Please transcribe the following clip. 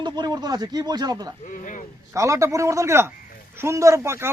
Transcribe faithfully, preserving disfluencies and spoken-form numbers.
পরিবর্তন আছে, কি বলছেন আপনারা? কালারটা পরিবর্তন কিনা সুন্দর।